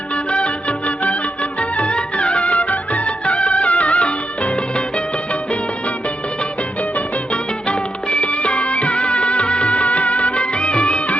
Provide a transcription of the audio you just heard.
(no speech)